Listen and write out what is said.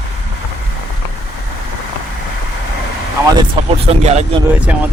আমাদের সাপোর্ট সঙ্গে আরেকজন রয়েছে আমাদের।